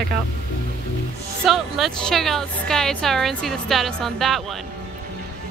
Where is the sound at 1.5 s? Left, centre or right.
Centre.